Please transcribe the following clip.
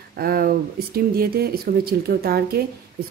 Steam दिए थे, इसको मैं छिलके उतार के।